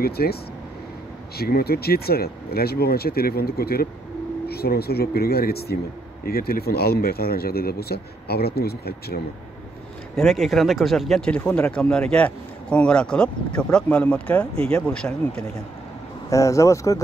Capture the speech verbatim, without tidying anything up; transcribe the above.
Etseńiz, jigirma tórt jeti saat ilajı bolǵansha telefondı kóterip, sorawıńızǵa juwap beriwge háreket isleymen. Eger telefon alınbay qalǵan jaǵdayda bolsa, обратно ózim qaytıp shıǵaman. Demak, ekranda ko'rsatilgan telefon raqamlariga qo'ng'iroq qilib, ko'proq ma'lumotga ega bo'lishingiz mumkin ekan. Заводской.